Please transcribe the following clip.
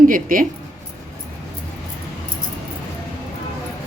घेते.